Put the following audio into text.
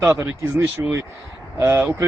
Які знищували.